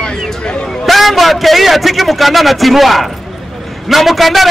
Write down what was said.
Ntango akei, atiki mokanda na tiroir. Na mokanda.